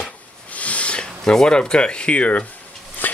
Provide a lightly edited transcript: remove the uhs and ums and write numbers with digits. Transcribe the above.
Now what I've got here